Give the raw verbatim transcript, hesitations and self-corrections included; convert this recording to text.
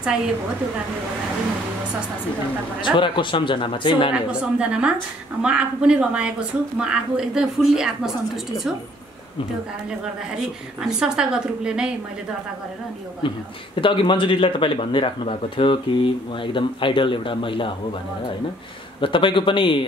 चाहिएको हो। त्यो कारणले गर्दाखेरि मैले यो संस्था चाहिँ दर्ता गरेर छोराको सम्झनामा चाहिँ छोराको सम्झनामा म आफू पनि रमाएको छु, म आफू एकदमै फुल्ली आत्मसन्तुष्टि छु। त्यो कारणले गर्दाखेरि अनि संस्थागत रूपले नै मैले दर्ता गरेर अनि यो गरेँ। त्यो त अघि मन्जु दिदीलाई तपाईँले भन्दै राख्नु भएको थियो कि उहाँ एकदम आइडल एउटा महिला हो भनेर होइन, र तपाईँको पनि।